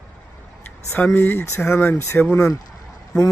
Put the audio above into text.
삼위일체 하나님 세 분은.